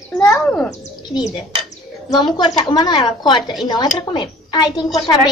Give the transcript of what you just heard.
Não, querida. Vamos cortar. O Manuela corta e não é pra comer. Ai, tem que cortar bem.